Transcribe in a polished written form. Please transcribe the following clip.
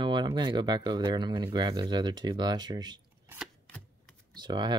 You know what? I'm going to go back over there and I'm going to grab those other two blasters. So I have.